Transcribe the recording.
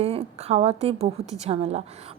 খাওয়াতে বহুতই ঝামেলা।